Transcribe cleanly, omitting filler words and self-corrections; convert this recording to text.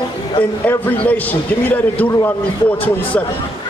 In every nation. Give me that in Deuteronomy 4:27.